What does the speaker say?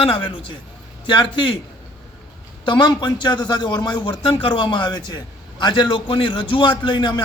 આવેલું છે ત્યારથી તમામ પંચાયતો સાથે ઓરમાયું વર્તન કરવામાં આવે છે. આજે લોકોની રજૂઆત લઈને અમે.